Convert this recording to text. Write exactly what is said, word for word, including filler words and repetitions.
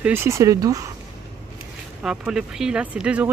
Celui-ci, c'est le doux. Alors pour le prix, là, c'est deux euros.